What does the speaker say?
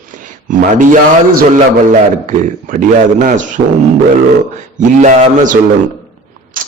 மடியாது சொல்ல வல்லாருக்கு, மடியாதுன்னா சோம்பலோ இல்லாம சொல்லணும்.